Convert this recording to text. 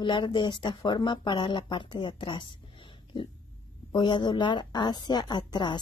Doblar de esta forma para la parte de atrás. Voy a doblar hacia atrás.